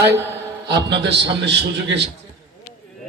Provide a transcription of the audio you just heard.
আপনাদের সামনে সুযোগ এসেছে।